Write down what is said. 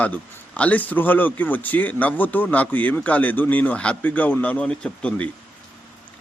Alice స్పృహలోకి వచ్చి నవ్వుతూ నాకు ఏమి కాలేదు, నేను హ్యాపీగా ఉన్నాను అని చెప్తుంది.